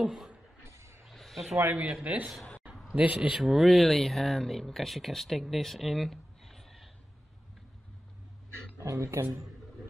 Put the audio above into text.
That's why we have this. This is really handy because you can stick this in and we can.